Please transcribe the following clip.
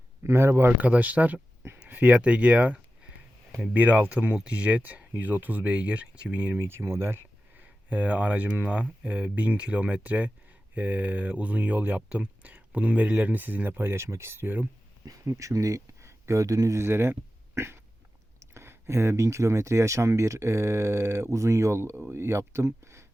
Merhaba arkadaşlar. Fiat Egea 1.6 Multijet 130 beygir 2022 model. Aracımla 1000 kilometre uzun yol yaptım. Bunun verilerini sizinle paylaşmak istiyorum. Şimdi gördüğünüz üzere 1000 kilometre yaşam bir uzun yol yaptım.